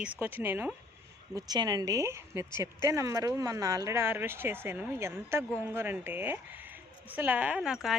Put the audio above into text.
తీసుకొచ్చి నేను గుచ్చానండి. మీరు చెప్తే నమ్మరు, మొన్న ఆల్రెడీ హార్వెస్ట్ చేశాను. ఎంత గోంగూర అంటే అసలు నాకు.